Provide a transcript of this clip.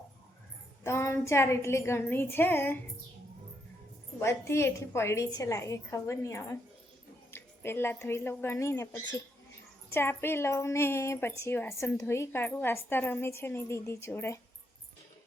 ત્રણ ચાર એટલી ગણી છે, બધી એઠી પડી છે લાગે, ખબર નહીં આવે. પહેલાં ધોઈ લઉં ગણીને, પછી ચા પી લઉં ને પછી વાસણ ધોઈ કાઢું. આસ્તા રમે છે ને દીદી જોડે.